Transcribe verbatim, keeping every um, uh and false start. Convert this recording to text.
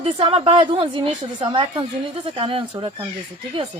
দিছে আমার বাইরে দুখন জিনিস দিছে, আমার একখান জিনিস দিছে, কানের ছোট একখান দিছে, ঠিক আছে।